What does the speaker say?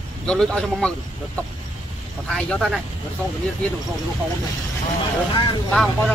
យកលុយឲ្យខ្ញុំ10000យកទុកគាត់ថាយកទៅណាយកសងធនាគារទៅសងទៅកូនបាទបងប្អូន។